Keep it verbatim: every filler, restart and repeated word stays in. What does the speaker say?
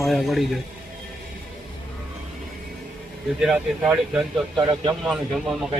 અહીંયા પડી જાય. ગુજરાતી થાળી, સંતોષકારક જમવાનું. જમવામાં કઈ.